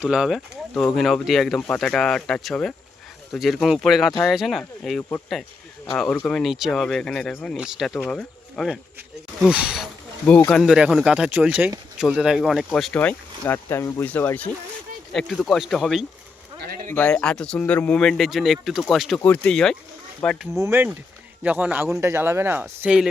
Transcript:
তোলা হবে, তো ওখানে অবধি একদম পাতাটা টাচ হবে। তো যেরকম উপরে গাঁথা হয়েছে না এই উপরটায়, ওরকমই নিচে হবে। এখানে দেখো নিচটাতেও হবে। ওকে, উফ, বহুক্ষণ ধরে এখন গাঁথা চলছে, চলতে থাকবে, অনেক কষ্ট হয় গাঁথতে, আমি বুঝতে পারছি, একটু তো কষ্ট হবেই বা এত সুন্দর মুভমেন্টের জন্য একটু তো কষ্ট করতেই হয়। বাট মুভমেন্ট যখন আগুনটা জ্বালাবে না সেই।